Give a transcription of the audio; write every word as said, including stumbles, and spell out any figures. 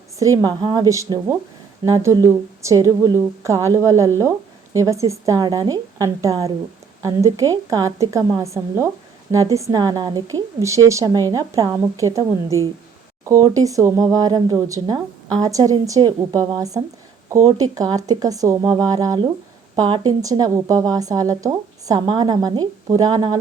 శ్రీ మహావిష్ణువు నదులు, చెరువులు, కాలువలలో నివసిస్తాడని అంటారు. అందుకే కార్తీక మాసంలో నది స్నానానికి విశేషమైన ప్రాముఖ్యత ఉంది. కోటి సోమవారం రోజున ఆచరించే ఉపవాసం కోటి కార్తీక సోమవారాలు పాటించిన ఉపవాసాలతో సమానమని పురాణాలు.